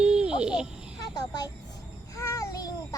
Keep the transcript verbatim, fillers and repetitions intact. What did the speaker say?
โอเคท่าต่อไป ท่าลิง